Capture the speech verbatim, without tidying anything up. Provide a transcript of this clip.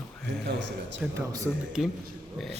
펜트하우스 같이. 펜트하우스 느낌. 네.